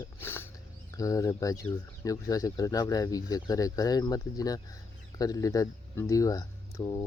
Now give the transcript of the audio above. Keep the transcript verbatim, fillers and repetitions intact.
ઘર બાજુ. જો ઘરે આપણે આવી ગયા ઘરે. ઘરે આવીને માતાજીના કરી લીધા દીવા. તો.